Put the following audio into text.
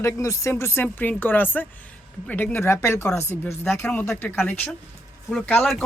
এটা কিন্তু same to same print করা আছে, এটা কিন্তু র্যাপেল করা আছে ভিউয়ার্স। দেখার মতো একটা কালেকশন, পুরো কালার।